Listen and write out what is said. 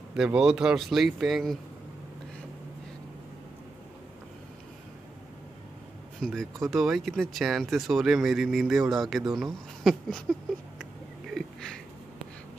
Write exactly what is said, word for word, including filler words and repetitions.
They both are sleeping. देखो तो भाई कितने चैन से सो रहे, मेरी नींदें उड़ा के दोनों।